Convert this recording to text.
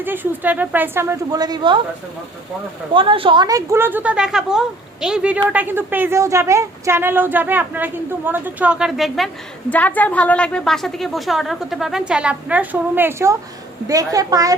যে শুজটা, এটার প্রাইসটা আমরা একটু বলে দিব। 1500। অনেকগুলো জুতা দেখাবো, এই ভিডিওটা কিন্তু পেজেও যাবে, চ্যানেলেও যাবে, আপনারা কিন্তু মনোযোগ সহকারে দেখবেন। যার যার ভালো লাগবে বাসা থেকে বসে অর্ডার করতে পারবেন, চাইলে আপনারা শোরুমে এসেও দেখে পায়ে।